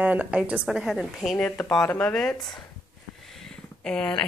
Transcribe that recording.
And I just went ahead and painted the bottom of it. And I